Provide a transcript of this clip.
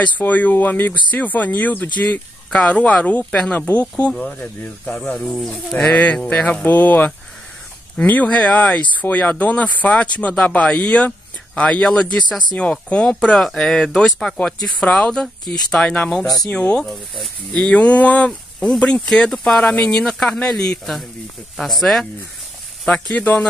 Foi o amigo Silvanildo de Caruaru, Pernambuco. Glória a Deus, Caruaru, terra boa. Terra boa. R$1.000 foi a dona Fátima da Bahia. Aí ela disse assim, ó, compra dois pacotes de fralda, que está aí na mão do senhor, aqui, tá aqui. E um brinquedo para a menina Carmelita. Tá certo? Aqui. Tá aqui, dona.